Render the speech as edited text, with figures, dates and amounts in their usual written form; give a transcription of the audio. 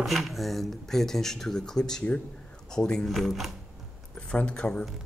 And pay attention to the clips here holding the front cover.